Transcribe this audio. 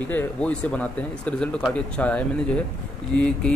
ठीक है, वो इसे बनाते हैं। इसका रिजल्ट तो काफ़ी अच्छा आया है। मैंने जो है ये कई।